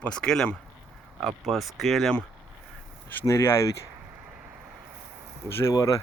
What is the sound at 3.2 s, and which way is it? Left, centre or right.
Speech, left.